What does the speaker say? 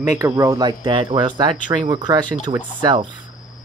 Make a road like that, or else that train will crash into itself.